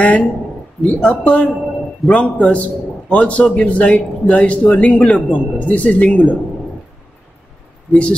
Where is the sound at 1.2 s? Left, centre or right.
Left.